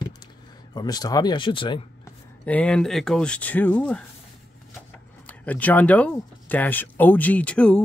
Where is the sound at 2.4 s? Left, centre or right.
Centre.